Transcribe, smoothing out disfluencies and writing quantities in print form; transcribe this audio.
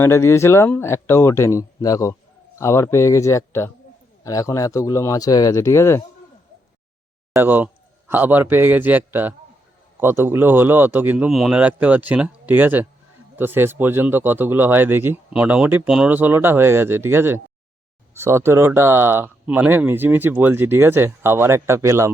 এটা দিয়েছিলাম, একটাও ওঠেনি। দেখো আবার পেয়ে গেছি একটা। আর এখন এতগুলো মাছ হয়ে গেছে, ঠিক আছে। দেখো আবার পেয়ে গেছি একটা। কতগুলো হলো অত কিন্তু মনে রাখতে পারছি না, ঠিক আছে। তো শেষ পর্যন্ত কতগুলো হয় দেখি। মোটামুটি 15-16টা হয়ে গেছে, ঠিক আছে। 17টা, মানে মিছিমিছি বলছি, ঠিক আছে। আবার একটা পেলাম।